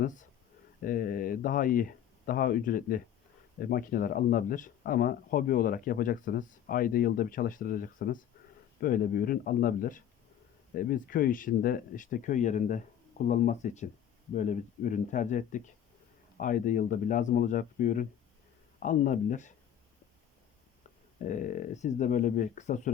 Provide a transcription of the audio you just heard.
Daha iyi, daha ücretli makineler alınabilir. Ama hobi olarak yapacaksınız. Ayda yılda bir çalıştıracaksınız. Böyle bir ürün alınabilir. Biz köy işinde, işte köy yerinde kullanılması için böyle bir ürün tercih ettik. Ayda yılda bir lazım olacak bir ürün alınabilir. Siz de böyle bir kısa süre